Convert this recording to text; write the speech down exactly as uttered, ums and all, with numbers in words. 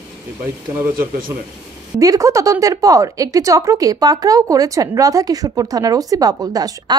এই বাইক কেনা বেচার পেছনে। দীর্ঘ তদন্তের পর একটি চক্রকে পাকড়াও করেছেন রাধাকিশোরপুর থানার ওসি বাবুল দাস।